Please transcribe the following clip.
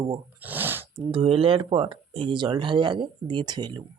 ধুয়ে নেওয়ার পর এই যে জল ঢালি আগে দিয়ে ধুয়ে নেবো।